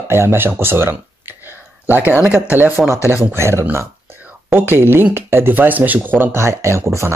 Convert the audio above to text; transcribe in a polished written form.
Ayaa meeshan ku sawiran, laakiin anaka telefoona telefoon ku xiri rabnaa. Okay, link a device meesha ku qoran tahay ayaan ku dhufanaa.